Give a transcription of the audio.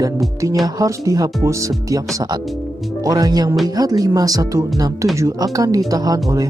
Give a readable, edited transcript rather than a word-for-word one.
Dan buktinya harus dihapus setiap saat. Orang yang melihat 5167 akan ditahan oleh